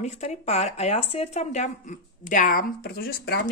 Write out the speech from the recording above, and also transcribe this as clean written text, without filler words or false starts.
Jich tady pár a já si je tam dám, protože správně.